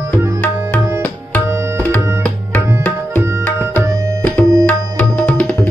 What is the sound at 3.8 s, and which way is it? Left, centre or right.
Tabla, centre.